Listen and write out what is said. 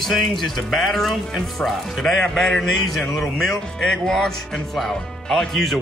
Things is to batter them and fry. Today I'm battering these in a little milk, egg wash, and flour. I like to use a